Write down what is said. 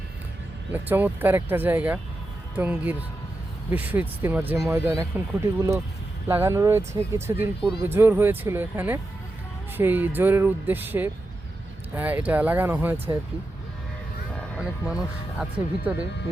অনেক চমৎকার একটা জায়গা টঙ্গীর বিশ্ব ইজতেমার যে ময়দান। এখন খুঁটিগুলো লাগানো রয়েছে। কিছুদিন পূর্বে জোর হয়েছিল এখানে, সেই জোরের উদ্দেশ্যে এটা লাগানো হয়েছে আর কি। অনেক মানুষ আছে ভিতরে।